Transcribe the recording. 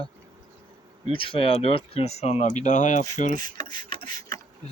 3 veya 4 gün sonra bir daha yapıyoruz.